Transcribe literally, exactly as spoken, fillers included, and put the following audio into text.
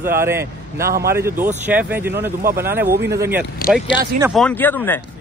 आ रहे हैं, ना हमारे जो दोस्त शेफ हैं जिन्होंने दुम्बा बनाना है वो भी नजर नहीं आ रहे। भाई क्या सीन है, फोन किया तुमने?